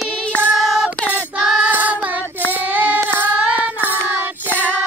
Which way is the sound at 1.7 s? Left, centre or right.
Right.